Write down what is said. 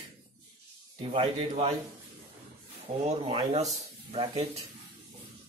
Divided by 4 minus bracket.